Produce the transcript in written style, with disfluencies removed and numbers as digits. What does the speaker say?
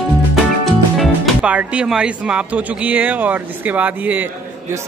Party हमारी समाप्त हो चुकी है और जिसके बाद ये जो।